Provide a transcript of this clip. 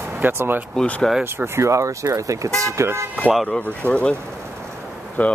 Got some nice blue skies for a few hours here. I think it's gonna cloud over shortly. So.